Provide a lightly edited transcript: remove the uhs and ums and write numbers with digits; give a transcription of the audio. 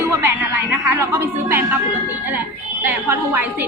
ว่าแบรนด์อะไรนะคะ เราก็ไปซื้อแบรนด์ตามปกตินั่นแหละ แต่พอถวายเสร็จ